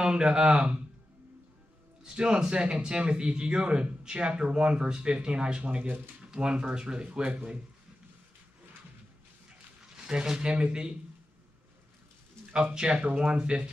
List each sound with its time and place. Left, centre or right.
0.0 s a man's voice: right
2.1 s a man's voice: right
10.0 s a man's voice: centre
12.7 s a man's voice: right